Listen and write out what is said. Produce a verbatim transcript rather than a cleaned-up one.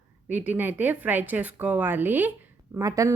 వీటిని అయితే ఫ్రై చేసుకోవాలి. మటన్.